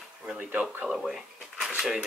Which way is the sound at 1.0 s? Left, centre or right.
Centre.